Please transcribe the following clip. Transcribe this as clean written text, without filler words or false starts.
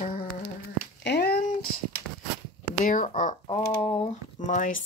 And there are all my